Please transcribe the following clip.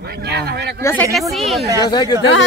Yo sé que sí. Yo sé que usted.